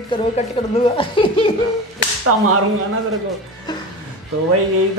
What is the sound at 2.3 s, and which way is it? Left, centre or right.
Whip, right.